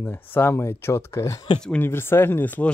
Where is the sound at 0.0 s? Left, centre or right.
Left.